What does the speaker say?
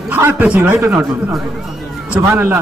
Heart touching, right or not? Subhan Allah.